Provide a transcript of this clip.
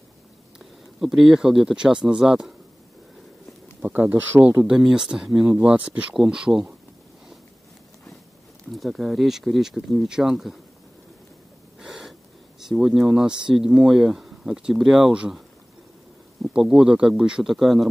Ну, приехал где-то час назад. Пока дошел тут до места, минут 20 пешком шел. Вот такая речка, речка Книвичанка. Сегодня у нас 7 октября уже. Ну, погода как бы еще такая нормальная.